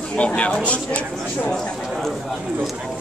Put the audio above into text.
Oh, yeah.